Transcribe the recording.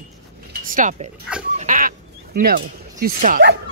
Stop it. No, you stop.